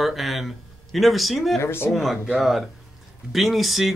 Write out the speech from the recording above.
And you never seen that? Never seen that. Oh my God. Beanie Sigel.